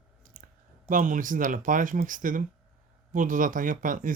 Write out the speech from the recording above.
Ben bunu sizlerle paylaşmak istedim. Burada zaten yapan.